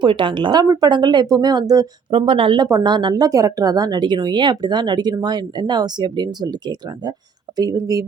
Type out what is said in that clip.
போயிட்டாங்களா? தமிழ் படங்கள்ல எப்பவுமே வந்து ரொம்ப நல்ல பொண்ணா, நல்ல கேரக்டராக தான் நடிக்கணும். ஏன் அப்படி தான் நடிக்கணுமா, என்ன அவசியம் அப்படின்னு சொல்லிட்டு கேட்குறாங்க. அப்போ இவங்க.